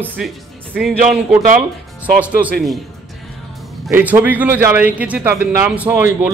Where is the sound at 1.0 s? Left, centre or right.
Right.